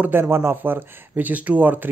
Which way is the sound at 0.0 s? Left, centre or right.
Right.